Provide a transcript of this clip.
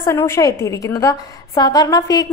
സനൂഷ എത്തിയിരിക്കുന്നത്. സാധാരണ ഫേക്ക്